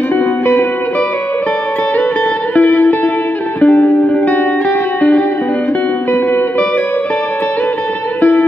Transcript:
(no speech)